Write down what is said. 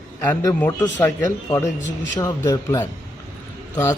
And a motorcycle for execution of their plan. তো।